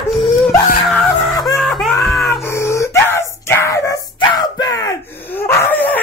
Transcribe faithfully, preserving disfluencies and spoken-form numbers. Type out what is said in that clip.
This game is stupid! I